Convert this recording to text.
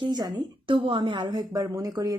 জানি, তবুও আমি আরও একবার মনে করিয়ে।